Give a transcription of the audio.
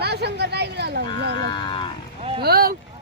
Shankar ভাইগুলো।